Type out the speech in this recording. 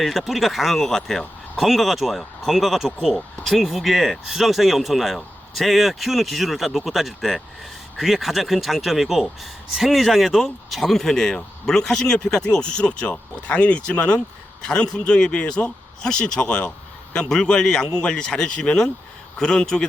일단 뿌리가 강한 것 같아요. 건가가 좋아요. 건가가 좋고 중후기에 수정성이 엄청나요. 제가 키우는 기준을 딱 놓고 따질 때 그게 가장 큰 장점이고, 생리장애도 적은 편이에요. 물론 칼슘 결핍 같은 게 없을 수는 없죠. 당연히 있지만은 다른 품종에 비해서 훨씬 적어요. 그러니까 물 관리, 양분 관리 잘해주시면은 그런 쪽에.